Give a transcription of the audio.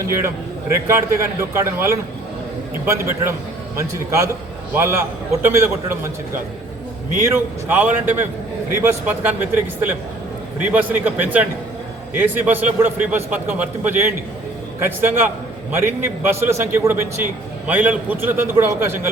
చేయడం, రెక్కాడితే కానీ డొక్కాడని వాళ్ళను ఇబ్బంది పెట్టడం మంచిది కాదు, వాళ్ళ పొట్ట మీద కొట్టడం మంచిది కాదు. మీరు కావాలంటే మేము ఫ్రీ బస్ పథకాన్ని వ్యతిరేకిస్తలేం. ఫ్రీ బస్సుని ఇంకా పెంచండి, ఏసీ బస్సులకు కూడా ఫ్రీ బస్ పథకం వర్తింపజేయండి. ఖచ్చితంగా మరిన్ని బస్సుల సంఖ్య కూడా పెంచి మహిళలు కూర్చున్నందుకు కూడా అవకాశం.